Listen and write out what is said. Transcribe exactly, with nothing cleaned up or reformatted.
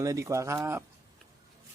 เลยดีกว่าครับ